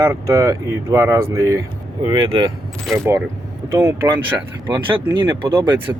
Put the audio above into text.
Карта і два різні види приборів. Потім планшет. Планшет мені не подобається.